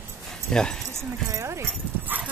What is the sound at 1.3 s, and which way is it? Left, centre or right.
Clip-clop, right.